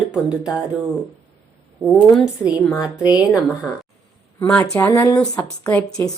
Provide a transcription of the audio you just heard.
పొందుతారు. ఓం శ్రీ మాత్రే నమః. మా ఛానల్ను సబ్స్క్రైబ్.